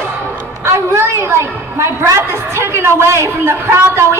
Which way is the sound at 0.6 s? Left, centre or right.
Right.